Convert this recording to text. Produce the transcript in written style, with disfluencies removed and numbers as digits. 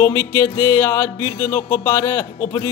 Om ikke det er byrde nok å bære, og på.